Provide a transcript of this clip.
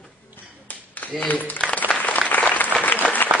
E